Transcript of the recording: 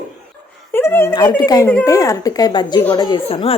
అరటికాయ ఉంటే అరటికాయ బజ్జీ కూడా చేశాను.